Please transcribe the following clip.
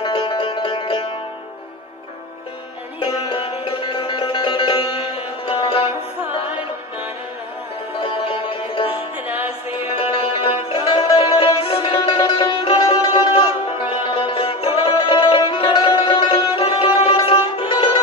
And here I live our final night alive. And as the earth rolls to the ground,